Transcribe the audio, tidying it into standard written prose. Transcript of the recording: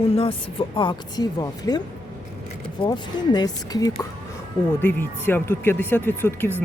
У нас в акції вафлі. Вафлі Несквік. О, дивіться, тут 50% знижки.